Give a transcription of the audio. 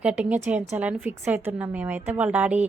కటింగే చేయించాలని ఫిక్స్ అవుతున్నాం మేమైతే. వాళ్ళ డాడీ.